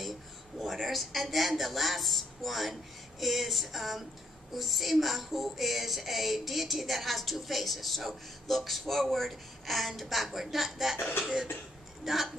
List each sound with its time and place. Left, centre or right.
0.6 s speech: centre
12.0 s speech: centre